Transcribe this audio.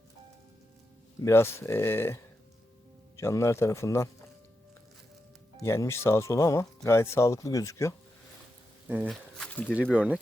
Biraz canlılar tarafından yenmiş sağa sola ama gayet sağlıklı gözüküyor. Diri bir örnek.